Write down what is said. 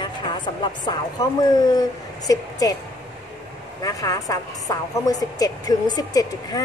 นะคะสำหรับสาวข้อมือ 17 นะคะสาวข้อมือ 17 ถึง 17.5